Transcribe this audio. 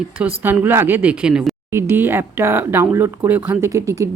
তীর্থস্থানগুলো আগে দেখে নেব। ডি অ্যাপটা ডাউনলোড করে ওখান থেকে টিকিট।